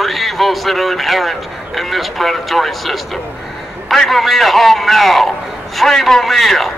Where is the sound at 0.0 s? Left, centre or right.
Centre.